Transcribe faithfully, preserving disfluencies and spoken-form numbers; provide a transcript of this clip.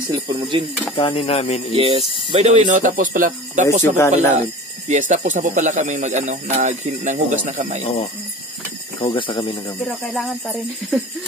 Cellphone mo, Jin. Kanin namin is Yes. By the way, no, tapos pala, tapos na po pala. Namin. Yes, tapos na po pala kami mag ano, nag nanghugas ng kamay. Oo. Naghugas na kami ng kamay. Pero kailangan pa rin.